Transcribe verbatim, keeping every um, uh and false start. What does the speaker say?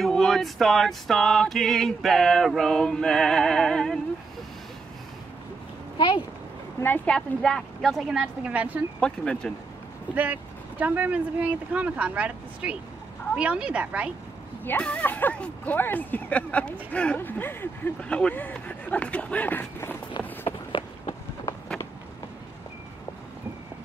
Would start stalking Barrowman. Hey, nice Captain Jack. Y'all taking that to the convention? What convention? The John Barrowman's appearing at the Comic-Con right up the street. Oh. We all knew that, right? Yeah, of course. I would. Let's go.